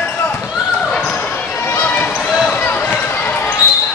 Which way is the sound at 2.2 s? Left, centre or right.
Centre.